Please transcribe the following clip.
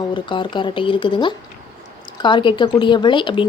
ஒரு கார் காரட்டை இருக்குதுங்க. கார் கேட்கக்கூடிய விலை அப்படின்னு.